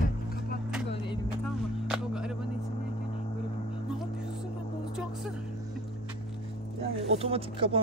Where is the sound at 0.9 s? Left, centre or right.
Centre.